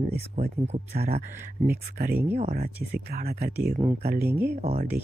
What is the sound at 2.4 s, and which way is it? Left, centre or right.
Speech, right.